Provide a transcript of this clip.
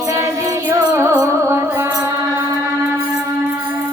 દિયો.